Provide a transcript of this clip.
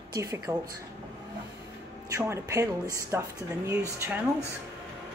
Difficult trying to peddle this stuff to the news channels.